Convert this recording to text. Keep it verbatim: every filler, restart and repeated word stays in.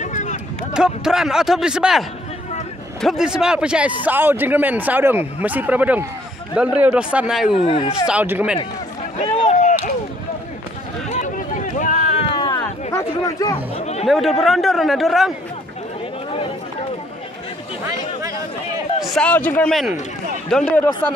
Thup tran, oh thup di sebal. Thup di sebal percaya Sao Jingkermen, Sao dong, mesti berapa dong? Don Rio dosan ayu Sao Jingkermen. Ne udah berondor na dorang. Sao Jingkermen, Don Rio dosan.